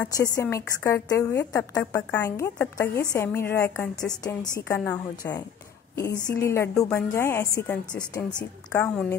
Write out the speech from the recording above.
अच्छे से मिक्स करते हुए तब तक पकाएंगे तब तक ये semi dry consistency का ना हो जाए, इजीली लड्डू बन जाए ऐसी कंसिस्टेंसी का होने।